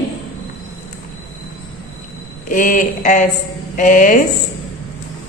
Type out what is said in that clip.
A S S.